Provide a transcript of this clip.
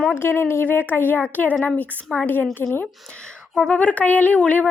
ಮೋದ್ಗೆನೆ ನೀವೇ ಕೈ ಹಾಕಿ ಅದನ್ನು ಮಿಕ್ಸ್ ಮಾಡಿ ಅಂತೀನಿ. ಒಬ್ಬೊಬ್ಬರ ಕೈಯಲ್ಲಿ ಹುಳಿ.